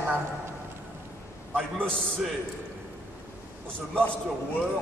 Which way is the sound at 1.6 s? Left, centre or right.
Centre.